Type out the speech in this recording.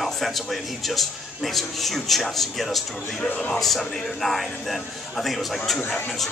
Offensively, and he just made some huge shots to get us to a lead of about 7, 8, or 9. And then I think it was like 2.5 minutes.